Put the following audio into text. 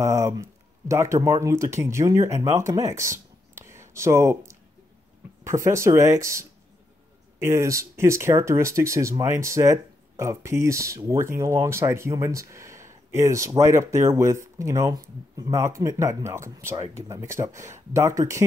Dr. Martin Luther King Jr., and Malcolm X. So Professor X is his characteristics, his mindset of peace, working alongside humans, is right up there with, you know, Malcolm, not Malcolm, sorry, getting that mixed up, Dr.